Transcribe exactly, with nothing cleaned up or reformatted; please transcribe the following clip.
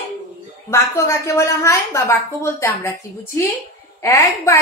বাক্য কাকে বলা হয় বা বাক্য বলতে আমরা কি বুঝি? এক।